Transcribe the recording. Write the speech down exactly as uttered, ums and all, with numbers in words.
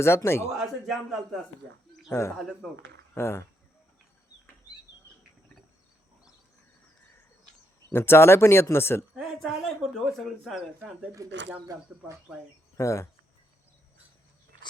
जात नाही. अहो, असं जाम चालतं, असं जाम, असं हालत नव्हतं. हां, चालाय पण येत नसेल. हे चालाय पण हो, सगळं सांगता पिंत जाम झालं पाच पाय. हां.